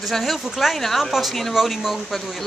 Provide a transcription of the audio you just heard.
Er zijn heel veel kleine aanpassingen in de woning mogelijk waardoor je